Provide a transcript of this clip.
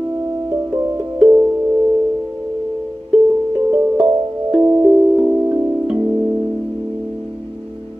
(no speech)